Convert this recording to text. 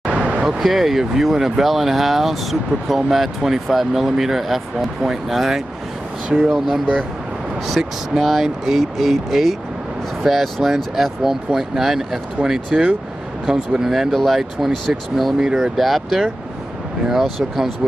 Okay, you're viewing a Bell & Howell Super Komat 25mm f1.9, serial number 69888. It's a fast lens f1.9 f22. Comes with an Endolite 26mm adapter. And it also comes with